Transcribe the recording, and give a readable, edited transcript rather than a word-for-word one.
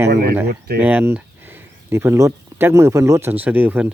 ง บ่ได้หลุดติ แม่น นี่เพิ่นหลุด จักมื้อเพิ่นหลุดซั่นสะดือเพิ่น